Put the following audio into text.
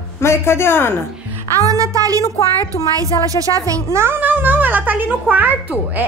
Mas cadê a Ana? A Ana tá ali no quarto, mas ela já já vem. Não, não, não, ela tá ali no quarto.